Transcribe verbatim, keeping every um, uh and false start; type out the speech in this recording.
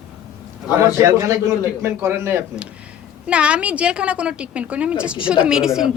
আমার জেলখানায় কোনো ট্রিটমেন্ট করেন নাই আপনি? না, আমি জেলখানা কোনো ট্রিটমেন্ট করি না, আমি জাস্ট শুধু মেডিসিন।